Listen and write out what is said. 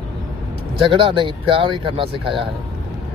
झगड़ा नहीं, प्यार ही करना सिखाया है।